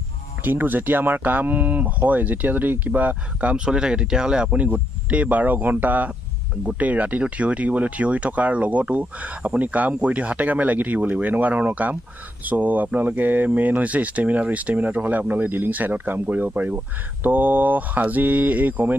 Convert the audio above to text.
কিন্তু যেতিয়া আমাৰ কাম হয়, যেতিয়া যদি কিবা কাম চলি থাকে, তেতিয়াহ'লে আপুনি গোটেই 12 ঘণ্টা গোটেই ৰাতিটো থিয় হৈ থাকিব লাগিব। থিয় হৈ থকাৰ লগতো আপুনি কাম কৰি হাতে কামে লাগি থাকিব লাগিব, এনেকুৱা ধৰণৰ কাম। চ' আপোনালোকে মেইন হৈছে ষ্টেমিনাটো। ষ্টেমিনাটো হ'লে আপোনালোকে ড্ৰিলিং ছাইটত কাম কৰিব পাৰিব। তো আজি এই কমেণ্ট।